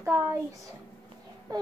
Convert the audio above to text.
Guys.